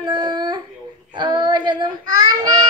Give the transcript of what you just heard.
Aa, canım. Anne.